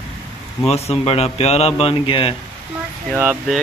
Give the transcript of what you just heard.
मौसम बड़ा प्यारा बन गया है, ये आप देख।